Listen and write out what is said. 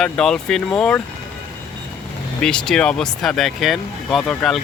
Dolphin মোড়, বৃষ্টির অবস্থা দেখেন। গতকাল।